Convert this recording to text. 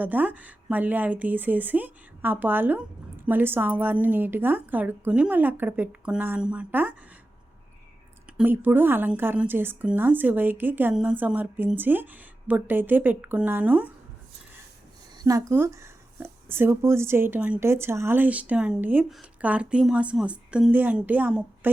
కదా, మళ్ళీ అవి తీసేసి ఆ పాలు మళ్ళీ స్వామివారిని నీట్గా కడుక్కుని మళ్ళీ అక్కడ పెట్టుకున్నాను అనమాట. ఇప్పుడు అలంకరణ చేసుకుందాం. శివయ్యకి గంధం సమర్పించి బొట్టు అయితే పెట్టుకున్నాను. నాకు శివ పూజ చేయటం అంటే చాలా ఇష్టం అండి. కార్తీక మాసం వస్తుంది అంటే ఆ 30